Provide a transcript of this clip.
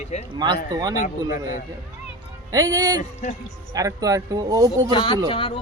মাছ তো অনেকগুলো রয়েছে। এই যে, আরেকটু আরেকটু উপরে তুলো।